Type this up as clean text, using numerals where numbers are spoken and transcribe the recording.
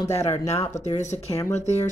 That or not, but there is a camera there.